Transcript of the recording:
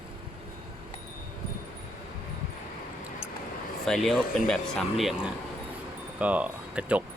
ไฟเลี้ยวเป็นแบบสามเหลี่ยมนะ ก็กระจก